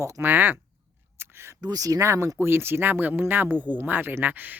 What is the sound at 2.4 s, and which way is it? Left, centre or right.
Speech, right.